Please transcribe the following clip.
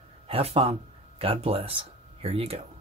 Have fun. God bless. Here you go.